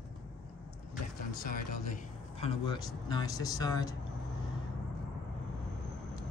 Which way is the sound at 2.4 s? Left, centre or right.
Centre.